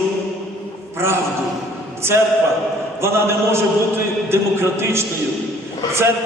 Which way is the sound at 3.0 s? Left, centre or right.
Right.